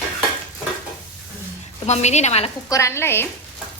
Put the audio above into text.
तर मम्मीने ना मला कुकर आणलाय.